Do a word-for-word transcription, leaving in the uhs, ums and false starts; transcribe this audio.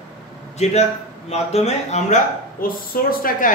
যেটার মাধ্যমে আমরা ও সোর্সটাকে।